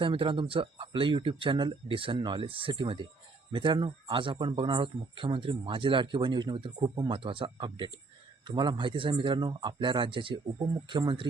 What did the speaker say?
मित्रांनो, तुमचं आपलं YouTube channel Disan knowledge सिटीमध्ये. मित्रांनो, आज आपण बघणार आहोत मुख्यमंत्री माझी लाडकी बहीण योजनेबद्दल खूप महत्त्वाचा अपडेट. तुम्हाला माहितीच आहे मित्रांनो, आपल्या राज्याचे उपमुख्यमंत्री.